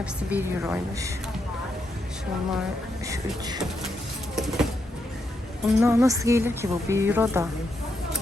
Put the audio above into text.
Hepsi 1 euroymuş. Şunlar, şu 3. Bunlar nasıl gelir ki bu? 1 euro da.